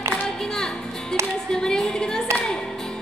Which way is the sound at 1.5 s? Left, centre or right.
Centre.